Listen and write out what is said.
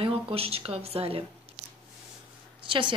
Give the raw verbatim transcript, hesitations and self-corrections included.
Мое окошечко в зале. Сейчас я